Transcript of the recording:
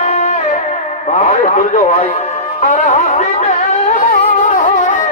ভাই সূর্য ভাই। আর হাসিতে।